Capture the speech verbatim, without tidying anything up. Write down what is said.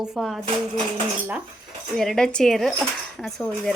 Sofa ಅದು ಇದು ಏನೂ ಇಲ್ಲ, ಇವೆರಡ ಚೇರ್. ಸೊ ಇವೆರಡು.